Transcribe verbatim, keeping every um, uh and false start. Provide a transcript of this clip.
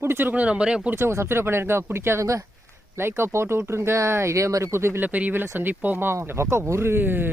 பிடிச்சிருக்கணும் நம்புறேன். பிடிச்சவங்க சப்ஸ்கிரைப் பண்ணிருங்க, பிடிக்காதவங்க லைக்காக போட்டு விட்ருங்க. இதே மாதிரி புது வில்ல பெரிய வில்ல சந்திப்போமா. இந்த பக்கம் ஒரு.